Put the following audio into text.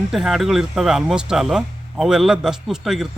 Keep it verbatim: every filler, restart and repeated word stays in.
ಎಂಟು ಹ್ಯಾಡ್ಗಳು ಇರ್ತವೆ ಆಲ್ಮೋಸ್ಟ್ ಆಲು. ಅವೆಲ್ಲ ದಷ್ಟಪುಷ್ಟಾಗಿರ್ತವೆ.